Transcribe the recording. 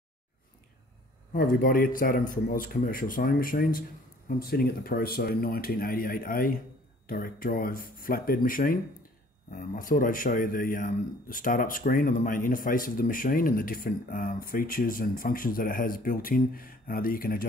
Hi everybody, it's Adam from Oz Commercial Sewing Machines. I'm sitting at the ProSew 1988A direct drive flatbed machine. I thought I'd show you the startup screen on the main interface of the machine and the different features and functions that it has built in that you can adjust.